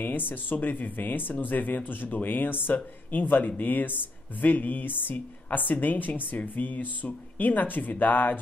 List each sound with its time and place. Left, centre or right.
0.3 s a woman's voice: left